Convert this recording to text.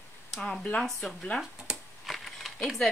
En blanc sur blanc. Et vous avez